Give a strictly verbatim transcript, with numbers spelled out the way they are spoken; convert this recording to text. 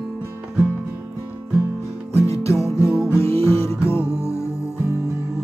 When you don't know where to go.